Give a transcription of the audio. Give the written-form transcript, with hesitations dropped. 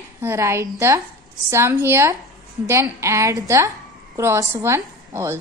Write the sum here, then add the cross 1 also.